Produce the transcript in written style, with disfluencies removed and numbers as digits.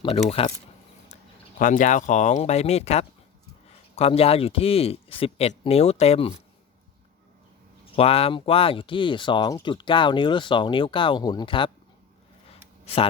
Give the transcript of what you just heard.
มาดูครับ ความยาวของใบมีดครับ ความยาวอยู่ที่ 11 นิ้วเต็ม ความกว้างอยู่ที่ 2.9 นิ้วหรือ 2 นิ้ว 9 หุนครับ สัน